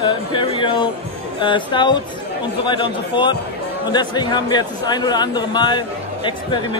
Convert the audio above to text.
Imperial Stouts und so weiter und so fort. Und deswegen haben wir jetzt das ein oder andere Mal experimentiert.